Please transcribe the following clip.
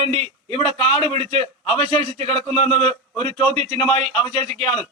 വേണ്ടി ഇവിടെ കാട് പിടിച്ച് അവശേഷിച്ച് കിടക്കുന്നു എന്നത് ഒരു ചോദ്യചിഹ്നമായി അവശേഷിക്കുകയാണ്.